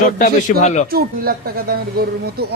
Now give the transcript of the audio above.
চোটটা বেশি ভালো। 2 লাখ টাকা দামের গরুর মতো।